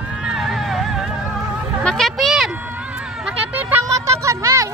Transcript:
Mak Kevin. Mak Kevin pang motokeun, hei.